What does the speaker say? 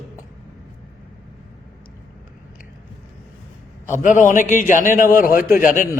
আপনারা অনেকেই জানেন, আবার হয়তো জানেন না।